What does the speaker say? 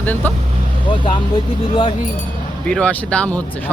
দেন তো। ও দাম বলছি 82। 82 দাম হচ্ছে।